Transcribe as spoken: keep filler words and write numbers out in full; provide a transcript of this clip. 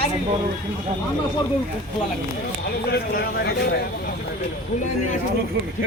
বড়।